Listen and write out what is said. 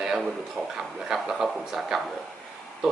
แล้วมาดูทองคำนะครับ แล้วเข้ากลุ่มอุตสาหกรรมเลย